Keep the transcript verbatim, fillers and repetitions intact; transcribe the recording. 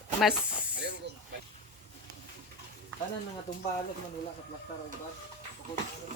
Mas Tanan nga tumba halos man wala ka plastar og bag. Tukod.